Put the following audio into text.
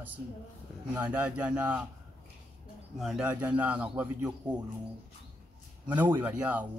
Nga ndaajana, nga nkuba video call, nga nabo we bali awo.